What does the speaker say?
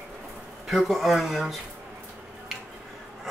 Pickled onions.